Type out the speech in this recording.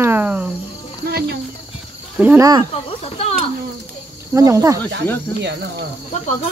Bây giờ nè. Nó nhung ta.